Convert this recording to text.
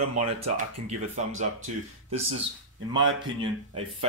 A monitor I can give a thumbs up to. This is, in my opinion, a